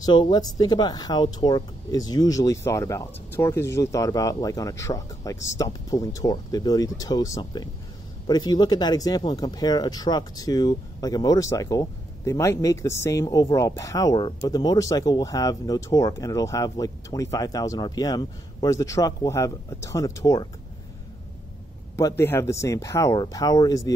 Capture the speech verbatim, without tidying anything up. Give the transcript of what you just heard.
So let's think about how torque is usually thought about. Torque is usually thought about like on a truck, like stump pulling torque, the ability to tow something. But if you look at that example and compare a truck to like a motorcycle, they might make the same overall power, but the motorcycle will have no torque and it'll have like twenty-five thousand R P M, whereas the truck will have a ton of torque. But they have the same power. Power is the